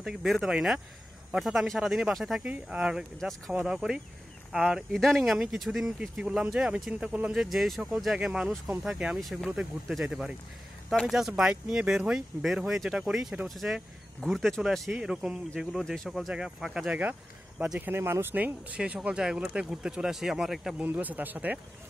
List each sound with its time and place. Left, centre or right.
0.0 s speech: centre
2.4 s speech: centre
3.2 s speech: centre
3.6 s speech: centre
7.3 s speech: centre
9.2 s speech: centre
9.6 s speech: centre
15.0 s speech: centre
15.8 s speech: centre
16.1 s speech: centre
17.7 s speech: right
18.3 s speech: right
18.8 s speech: centre
20.8 s speech: right